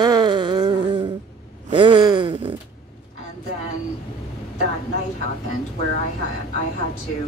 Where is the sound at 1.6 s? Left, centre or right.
Right.